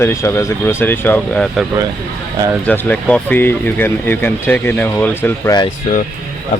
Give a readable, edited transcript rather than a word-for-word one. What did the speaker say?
Shop, as a grocery shop. তারপরে just like coffee, you can take in a wholesale price. So.